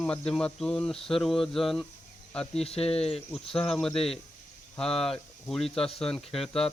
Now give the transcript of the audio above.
माध्यमातून सर्वजण अतिशय उत्साहामध्ये हा होळीचा सण खेळतात.